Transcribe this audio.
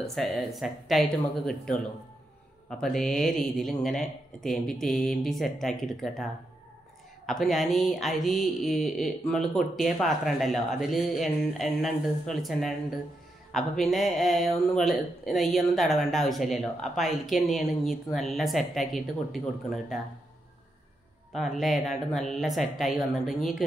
സെറ്റായിട്ട് നമുക്ക് കിട്ടുള്ളൂ. അപ്പോൾ അതേ രീതിയിൽ ഇങ്ങനെ തേമ്പി തേമ്പി സെറ്റാക്കി എടുക്കുക കേട്ടോ. അപ്പോൾ ഞാൻ ഈ അരി നമ്മൾ കൊട്ടിയ പാത്രം ഉണ്ടല്ലോ, അതിൽ എണ്ണ ഉണ്ട്, വെളിച്ചെണ്ണ ഉണ്ട്. അപ്പോൾ പിന്നെ ഒന്ന് നെയ്യൊന്നും തടവേണ്ട ആവശ്യമില്ലല്ലോ. അപ്പോൾ അതിലേക്ക് തന്നെയാണ് ഇനി ഇത് നല്ല സെറ്റാക്കിയിട്ട് കൊട്ടി കൊടുക്കണത് കേട്ടോ. അപ്പം നല്ല ഏതാണ്ട് നല്ല സെറ്റായി വന്നിട്ടുണ്ട്. ഇനി.